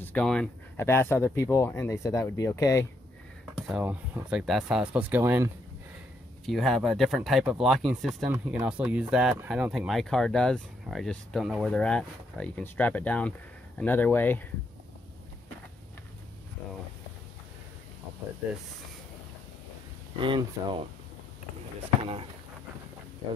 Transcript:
Is going. I've asked other people and they said that would be okay. So looks like that's how it's supposed to go in. If you have a different type of locking system, you can also use that. I don't think my car does, or I just don't know where they're at, but you can strap it down another way. So I'll put this in. So just kind of go.